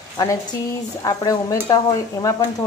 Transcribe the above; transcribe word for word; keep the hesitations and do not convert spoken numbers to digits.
અને ચીઝ આપણે ઉમેરતા હોય એમાં પણ.